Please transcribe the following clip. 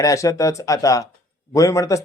आणि अशातच आता भूमी म्हणत.